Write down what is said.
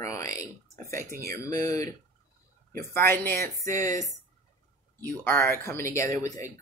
Growing, affecting your mood, your finances. You are coming together with a